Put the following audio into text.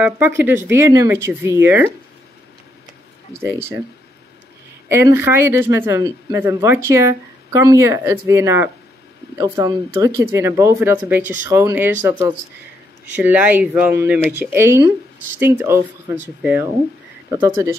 Pak je dus weer nummertje 4. Dus deze. En ga je dus met een watje, kam je het weer naar, of dan druk je het weer naar boven dat het een beetje schoon is. Dat dat gelei van nummertje 1, stinkt overigens wel, dat dat er dus